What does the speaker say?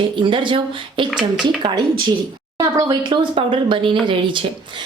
ઇંદર જવ, 1 ચમચી કાળી જીરી. આપણો weight loss powder બનીને રેડી છે.